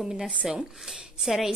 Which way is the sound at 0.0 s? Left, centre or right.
Centre.